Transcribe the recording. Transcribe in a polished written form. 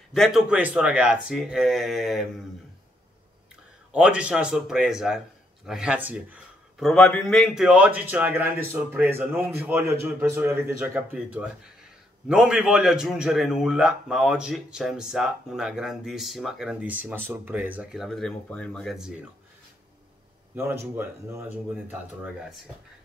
Detto questo, ragazzi, oggi c'è una sorpresa, eh? Ragazzi, probabilmente oggi c'è una grande sorpresa. Non vi voglio aggiungere, penso che l'avete già capito, eh. Non vi voglio aggiungere nulla, ma oggi c'è, mi sa, una grandissima, grandissima sorpresa che la vedremo qua nel magazzino. Non aggiungo nient'altro, ragazzi.